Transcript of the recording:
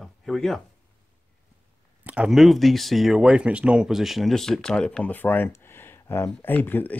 Here we go. I've moved the ECU away from its normal position and just zip tied it up on the frame. Because